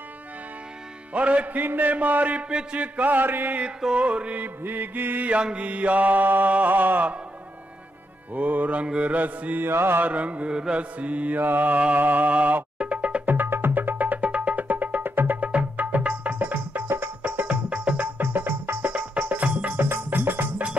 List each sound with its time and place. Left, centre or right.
1.1 s mantra: right
1.6 s mantra: right
2.0 s mantra: right
3.9 s mantra: right
4.6 s mantra: right
5.3 s mantra: right
8.4 s mantra: right
9.7 s mantra: right
10.0 s mantra: right
12.0 s music: right
13.3 s music: right
18.1 s music: right
18.9 s music: right
19.8 s music: right